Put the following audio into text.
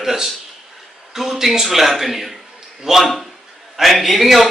Thus, two things will happen here. One, I am giving out.